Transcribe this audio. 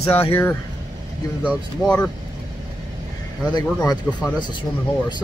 Out here giving the dogs some water. I think we're going to have to go find us a swimming hole ourselves.